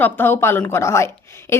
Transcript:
সপ্তাহ পালন করা হয়।